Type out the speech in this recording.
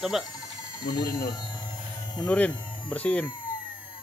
Coba. Mundurin dulu. Mundurin, bersihin.